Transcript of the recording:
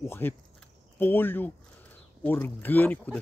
O repolho orgânico da